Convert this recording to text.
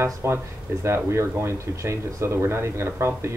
Last one is that we are going to change it so that we're not even going to prompt the